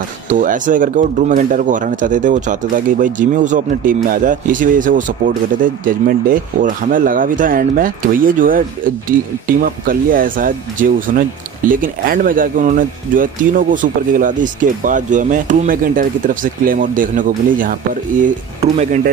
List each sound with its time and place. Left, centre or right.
0.3 s speech: right